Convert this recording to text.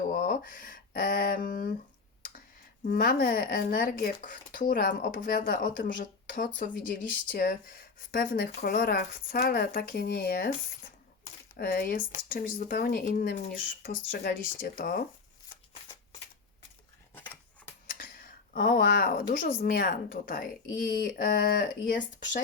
Mamy energię, która opowiada o tym, że to, co widzieliście w pewnych kolorach, wcale takie nie jest. Jest czymś zupełnie innym, niż postrzegaliście to. O wow, dużo zmian tutaj i jest